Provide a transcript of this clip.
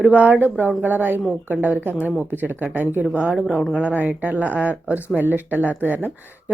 ഒരുപാട് ബ്രൗൺ കളറായി മൂക്കേണ്ടവർക്ക് അങ്ങനെ മൂപ്പിച്ചെടുക്കാം കേട്ടോ. എനിക്ക് ഒരുപാട് ബ്രൗൺ കളറായിട്ടുള്ള ആ ഒരു സ്മെല്ല് ഇഷ്ടമല്ലാത്ത കാരണം.